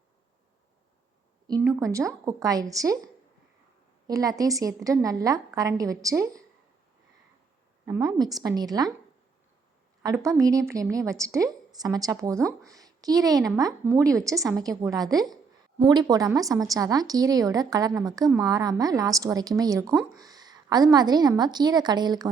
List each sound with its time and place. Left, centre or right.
1.5 s a woman's voice: centre
4.0 s a woman's voice: centre
7.9 s a woman's voice: centre
10.0 s a woman's voice: centre